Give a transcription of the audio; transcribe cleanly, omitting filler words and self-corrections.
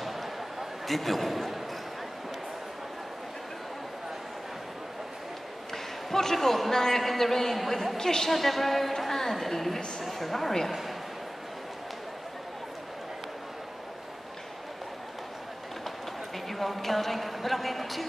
Demeraude. Portugal now in the ring with Kesha Demeraude and Luis Ferraria. 8-year-old gelding belonging to